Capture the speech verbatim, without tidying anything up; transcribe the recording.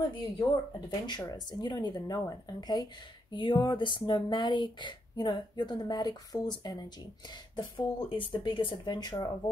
Of you, you're adventurers and you don't even know it, okay? You're this nomadic, you know, you're the nomadic fool's energy. The fool is the biggest adventurer of all.